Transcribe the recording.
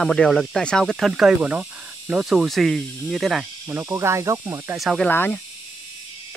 Một điều là tại sao cái thân cây của nó xù xì như thế này mà nó có gai gốc, mà tại sao cái lá nhá.